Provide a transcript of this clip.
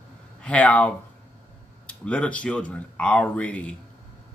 Have little children already.